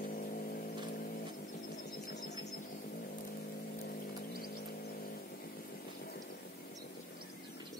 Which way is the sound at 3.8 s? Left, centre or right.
Left.